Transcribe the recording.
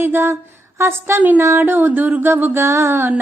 అష్టమి నాడు దుర్గవుగా.